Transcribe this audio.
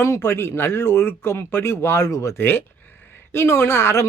அறம்படி நல்லொழுக்கம்படி வாழுவது, இன்னொன்று அறம்.